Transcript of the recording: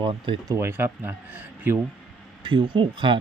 สวยๆครับนะผิวขรุขระ